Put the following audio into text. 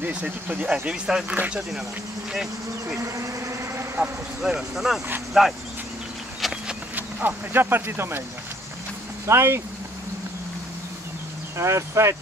Sei tutto di devi stare sbilanciato in avanti. Qui. A posto, dai, basta mano. Dai. Oh, è già partito meglio. Vai. Perfetto.